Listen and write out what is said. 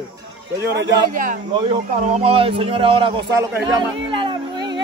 Señores, ya lo dijo Carlos. Vamos a ver, señores, ahora a gozar lo que se llama.